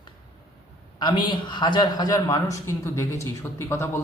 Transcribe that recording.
আমি হাজার হাজার মানুষ কিন্তু দেখেছি, সত্যি কথা বলতে।